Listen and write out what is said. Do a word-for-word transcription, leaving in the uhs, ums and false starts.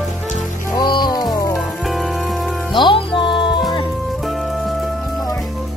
Oh. No more. No more.